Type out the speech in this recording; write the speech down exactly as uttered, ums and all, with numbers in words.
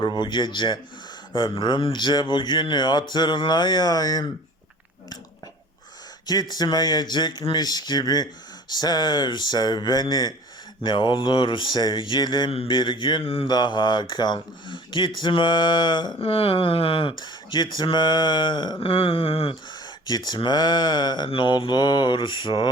Bu gece. Ömrümce bugünü hatırlayayım. Gitmeyecekmiş gibi sev sev beni. Ne olur sevgilim bir gün daha kal. Gitme, hmm, gitme, hmm, gitme ne olursun.